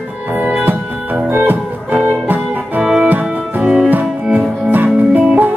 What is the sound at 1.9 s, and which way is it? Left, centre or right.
Music, right.